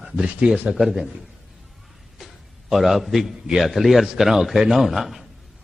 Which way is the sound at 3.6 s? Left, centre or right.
Centre.